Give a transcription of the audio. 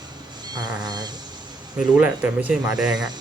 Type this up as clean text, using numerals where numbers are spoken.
ไม่รู้แหละ แต่ไม่ใช่หมาแดงอะ